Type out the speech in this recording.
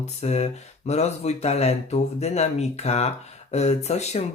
Rozwój talentów, dynamika, coś się